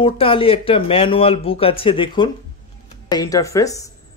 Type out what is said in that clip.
Totally একটা manual বুক আছে, দেখুন ইন্টারফেস।